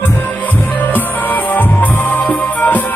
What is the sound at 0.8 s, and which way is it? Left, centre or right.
Music, left.